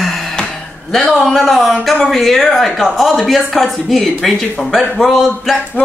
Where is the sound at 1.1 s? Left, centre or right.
Centre.